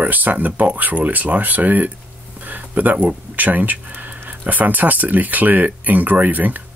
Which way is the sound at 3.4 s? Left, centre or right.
Right.